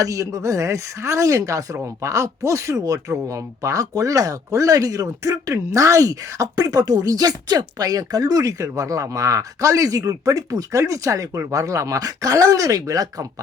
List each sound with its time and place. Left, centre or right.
0.0 s speech: right